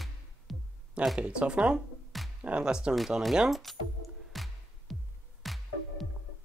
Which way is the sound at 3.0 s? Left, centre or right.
Centre.